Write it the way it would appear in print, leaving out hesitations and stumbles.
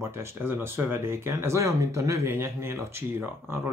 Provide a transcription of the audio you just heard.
Test ezen a szövedéken. Ez olyan, mint a növényeknél a csíra. Arról